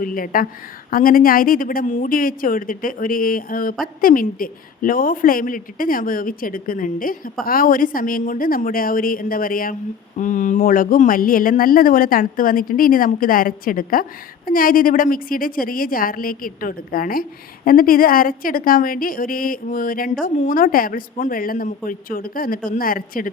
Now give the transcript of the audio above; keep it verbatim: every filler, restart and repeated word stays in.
ഇല്ല കേട്ടോ. അങ്ങനെ ഞാൻ ഇത് ഇതിവിടെ മൂടി വെച്ച് കൊടുത്തിട്ട് ഒരു പത്ത് മിനിറ്റ് ലോ ഫ്ലെയിമിലിട്ടിട്ട് ഞാൻ വേവിച്ചെടുക്കുന്നുണ്ട്. അപ്പോൾ ആ ഒരു സമയം കൊണ്ട് നമ്മുടെ ആ ഒരു എന്താ പറയുക മുളകും മല്ലിയെല്ലാം നല്ലതുപോലെ തണുത്ത് വന്നിട്ടുണ്ട്. ഇനി നമുക്കിത് അരച്ചെടുക്കാം. അപ്പം ഞാൻ ഇതിവിടെ മിക്സിയുടെ ചെറിയ ജാറിലേക്ക് ഇട്ട് കൊടുക്കുകയാണ്. എന്നിട്ട് ഇത് അരച്ചെടുക്കാൻ വേണ്ടി ഒരു രണ്ടോ മൂന്നോ ടേബിൾ സ്പൂൺ വെള്ളം നമുക്ക് ഒഴിച്ചു കൊടുക്കുക. എന്നിട്ടൊന്ന് അരച്ചെടുക്കുക.